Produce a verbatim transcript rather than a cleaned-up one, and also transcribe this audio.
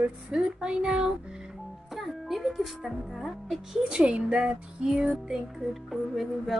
Food by now. Yeah, maybe give them that. A keychain that you think could go really well.